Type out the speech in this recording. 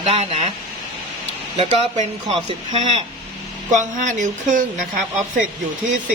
ได้นะ แล้วก็เป็นขอบ 15 กว้าง 5 นิ้วครึ่งนะครับ ออฟเซ็ตอยู่ที่